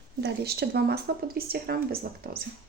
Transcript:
Далі ще два масла по 200 грам без лактози.